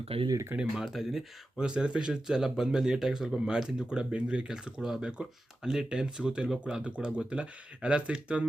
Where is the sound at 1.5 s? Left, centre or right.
Right.